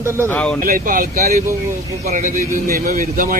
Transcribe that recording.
അല്ല, ഇപ്പൊ ആൾക്കാർ ഇപ്പൊ പറയണത് ഇത് നിയമവിരുദ്ധമായി.